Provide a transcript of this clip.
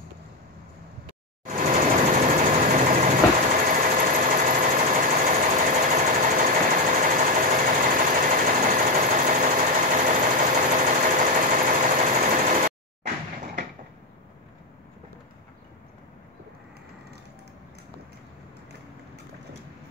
(no speech)